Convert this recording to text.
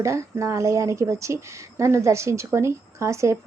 నా ఆలయానికి వచ్చి నన్ను దర్శించుకొని కాసేపు.